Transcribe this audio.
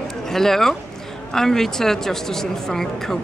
Hello, I'm Rita Justesen from